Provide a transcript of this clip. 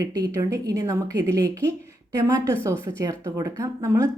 കിട്ടിയിട്ടുണ്ട്. ഇനി നമുക്കിതിലേക്ക് ടൊമാറ്റോ സോസ് ചേർത്ത് കൊടുക്കാം. നമ്മൾ